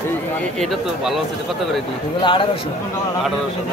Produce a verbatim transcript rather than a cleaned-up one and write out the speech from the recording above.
এটা তো ভালো আছে, এটা কত করে? এগুলো আঠারোশো। আঠারোশো।